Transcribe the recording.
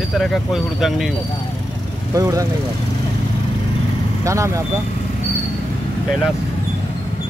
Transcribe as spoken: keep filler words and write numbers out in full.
इस तरह का कोई हुड़दंग नहीं हुआ। कोई हुड़दंग नहीं हुआ। क्या नाम है आपका? कैलाश।